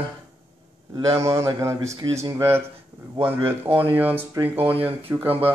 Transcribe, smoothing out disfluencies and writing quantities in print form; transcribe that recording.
Lemon, I'm gonna be squeezing that. One red onion, spring onion, cucumber.